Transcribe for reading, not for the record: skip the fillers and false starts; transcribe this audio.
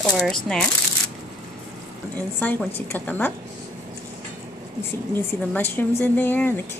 Or snack. Inside, once you cut them up, you can see the mushrooms in there and the